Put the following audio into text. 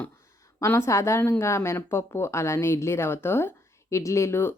మనం సాధారణంగా మినపప్పు అలానే ఇడ్లీ రవ్వతో ఇడ్లీలు,